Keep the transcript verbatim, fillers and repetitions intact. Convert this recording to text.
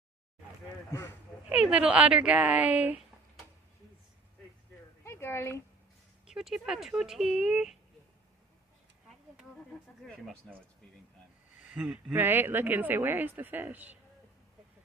Hey, little otter guy. Hey, girlie. Cutie patootie. She must know it's feeding time. Right? Look and say, where is the fish?